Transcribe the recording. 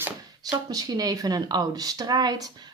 Zat misschien even een oude strijd.